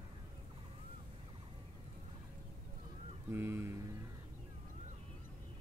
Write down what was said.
うん。